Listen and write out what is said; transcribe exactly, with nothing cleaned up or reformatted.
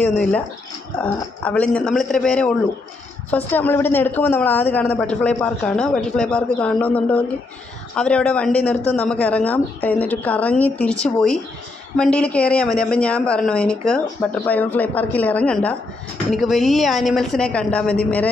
ഒന്നുമില്ല. അവൾ നമ്മളിത്ര പേരേ ഉള്ളൂ. ഫസ്റ്റ് നമ്മളിവിടെ നിന്ന് എടുക്കുമ്പോൾ നമ്മൾ ആദ്യം കാണുന്ന ബട്ടർഫ്ലൈ പാർക്കാണ്. ബട്ടർഫ്ലൈ പാർക്ക് കാണണമെന്നുണ്ടെങ്കിൽ അവരവിടെ വണ്ടി നിർത്തും, നമുക്ക് ഇറങ്ങാം. എന്നിട്ട് കറങ്ങി തിരിച്ചു പോയി വണ്ടിയിൽ കയറിയാൽ മതി. അപ്പം ഞാൻ പറഞ്ഞു, എനിക്ക് ബട്ടർഫ്ലൈ പാർക്കിൽ ഇറങ്ങണ്ട, എനിക്ക് വലിയ ആനിമൽസിനെ കണ്ടാൽ മതി. മെറ.